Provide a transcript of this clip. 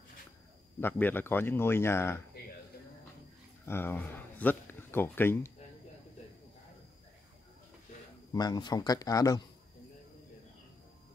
Đặc biệt là có những ngôi nhà rất cổ kính, mang phong cách Á Đông.